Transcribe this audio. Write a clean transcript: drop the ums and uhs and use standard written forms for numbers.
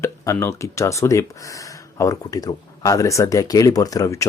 ಅನ್ನೋ ಕಿಚ್ಚ ಸುದೀಪ್ ಅವರು ಕೊಟ್ಟಿದ್ರು. ಆದರೆ ಸದ್ಯ ಕೇಳಿ ಬರ್ತಿರೋ ವಿಚಾರ.